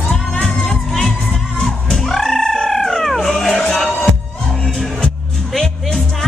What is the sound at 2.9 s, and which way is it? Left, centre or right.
Cat, centre.